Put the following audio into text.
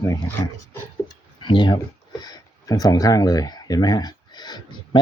นี่ครับ ทั้งสองข้างเลยเห็นไหมฮะ